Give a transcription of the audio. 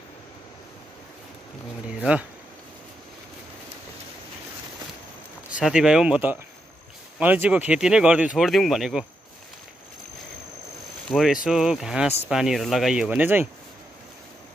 गोडेर। साथीभाइ हो, म त अलैँचीको खेती नै गरिदिउँ छोडिदिउँ भनेको, बरु यसो घाँस पानीहरू लगाइयो भने चाहिँ।